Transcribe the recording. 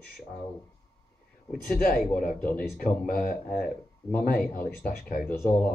Today what I've done is come, my mate Alex Stashko does all